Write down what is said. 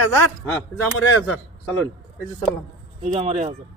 হাজার। হ্যাঁ। এই যে আমার 1000। চলুন। এই যে চাললাম। এই যে আমার 1000।